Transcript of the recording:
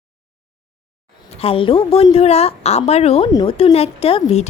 Hello বন্ধুরা, আবারও নতুন একটা ভিডিও।